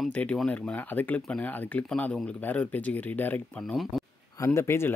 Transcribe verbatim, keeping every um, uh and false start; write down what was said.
Thirty one இருக்கும், அதை click பண்ணுங்கள். அதை கிளிக் பண்ணால் அது உங்களுக்கு வேறு ஒரு பேஜுக்கு ரீடைரக்ட் பண்ணும். அந்த பேஜில்.